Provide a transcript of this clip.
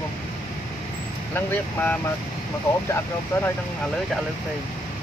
ហ្នឹងរៀបមកក្រោមចាក់ក្រោមសិនហើយនឹងអាលើចាក់លើផ្សេង។